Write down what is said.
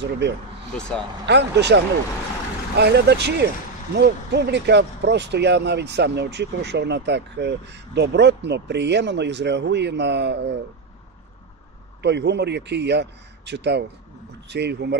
Зробив. Досягнув. А досягнув. А глядачі, ну, публіка просто, я навіть сам не очікував, що вона так добротно, приємно і зреагує на той гумор, який я читав, цієї гуморески.